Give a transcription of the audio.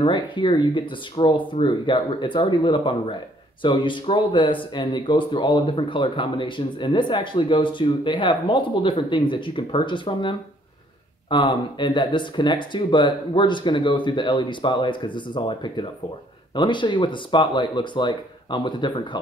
Right here, you get to scroll through. It's already lit up on red. So you scroll this and it goes through all the different color combinations. And this actually goes to, they have multiple different things that you can purchase from them and that this connects to, but we're just gonna go through the LED spotlights because this is all I picked it up for. Now let me show you what the spotlight looks like with the different colors.